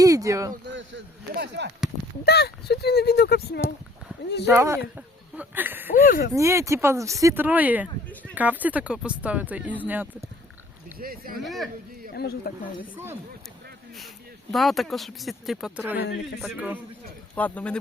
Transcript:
Відео. Да, що ти на відео кап знімав? Мені Да. Ужас. Ні, типа всі троє. Капці тако поставити і зняти. Я можу так навести. Да, тако, щоб всі типа троє. Тако. Ладно, ми не.